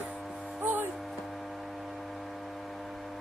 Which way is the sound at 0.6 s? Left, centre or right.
Right.